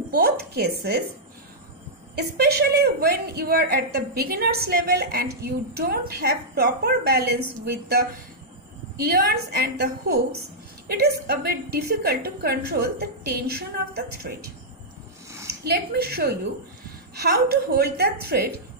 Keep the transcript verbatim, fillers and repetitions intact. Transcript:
Both cases, especially when you are at the beginner's level and you don't have proper balance with the yarns and the hooks, it is a bit difficult to control the tension of the thread. Let me show you how to hold the thread.